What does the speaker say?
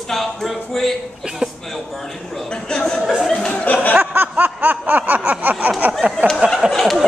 Stop real quick, you're gonna smell burning rubber.